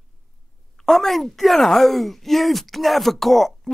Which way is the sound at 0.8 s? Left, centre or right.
Centre.